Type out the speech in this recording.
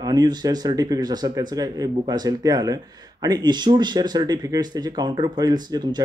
Unused share certificates असतात, त्याचं काय एक बुक असेल ते आलं आणि issued share certificates, त्याचे काउंटर फॉईल्स जे तुमच्या.